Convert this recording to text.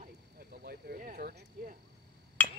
At the light there at the church? Yeah.